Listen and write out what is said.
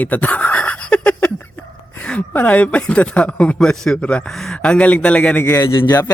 Itatapon. Marami pa itatapong basura. Ang galing talaga ni Kuya Junjun.